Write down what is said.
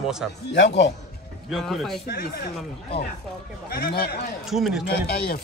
WhatsApp. Yɛnkɔ. 2 minutes. Ɛnɛ ɛyɛ.